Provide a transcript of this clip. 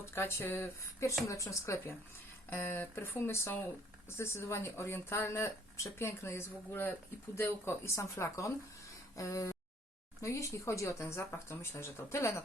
Spotkać w pierwszym lepszym sklepie. Perfumy są zdecydowanie orientalne, przepiękne jest w ogóle i pudełko, i sam flakon. No i jeśli chodzi o ten zapach, to myślę, że to tyle.